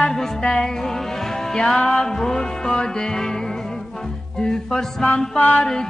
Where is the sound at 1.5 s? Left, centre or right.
Centre.